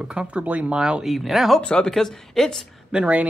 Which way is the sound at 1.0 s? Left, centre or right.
Centre.